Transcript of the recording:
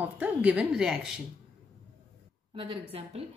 Of the given reaction. Another example.